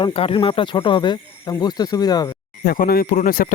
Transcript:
কারণ কাঠির মাপটা ছোট হবে এবং বুঝতে সুবিধা হবে। এখন আমি পুরোনো শেপটা।